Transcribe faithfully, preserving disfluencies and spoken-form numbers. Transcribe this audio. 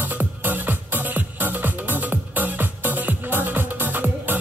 Ok. El cuatro, otra vez.